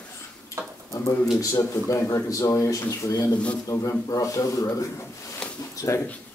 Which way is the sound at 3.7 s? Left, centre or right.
Left.